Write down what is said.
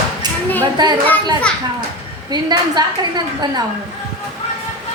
બધા રોટલા જ ખાવા. ભીંડાનું શાક નથી બનાવવું.